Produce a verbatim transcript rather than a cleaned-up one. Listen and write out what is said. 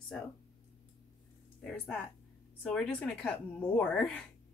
So there's that. So we're just gonna cut more.